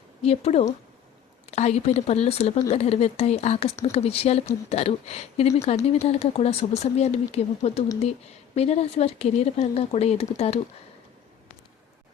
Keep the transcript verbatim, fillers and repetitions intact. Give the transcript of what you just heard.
ఎప్పుడో ఆగిపోయిన పనులు సులభంగా నెరవేరుతాయి. ఆకస్మిక విజయాలు పొందుతారు. ఇది మీకు అన్ని విధాలుగా కూడా శుభ సమయాన్ని మీకు ఇవ్వబోతూ ఉంది. మీనరాశి వారి కెరీర్ పరంగా కూడా ఎదుగుతారు.